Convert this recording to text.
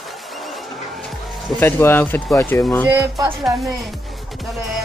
Vous faites quoi actuellement? Je passe la main dans le.